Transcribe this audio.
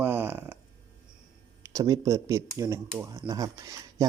ว่า สวิตช์เปิดปิดอยู่ 1 ตัวนะครับอย่าง